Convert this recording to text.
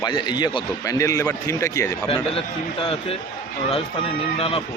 ইয়ে কত প্যান্ডেল, এবার থিমটা কি আছে, ভাবনাটা? প্যান্ডেলের থিমটা আছে রাজস্থানের নিমরানা ফোর্ট।